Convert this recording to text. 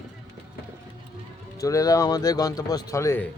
চলে এলাম আমাদের গন্তব্যস্থলে।